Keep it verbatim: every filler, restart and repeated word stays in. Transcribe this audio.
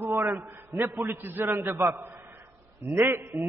Отговорен, неполитизиран дебат. Не.